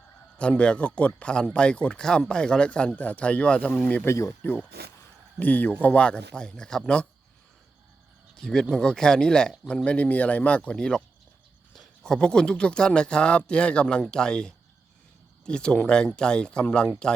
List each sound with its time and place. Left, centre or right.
0.3 s speech: centre
4.0 s speech: left
5.4 s speech: left
8.4 s speech: centre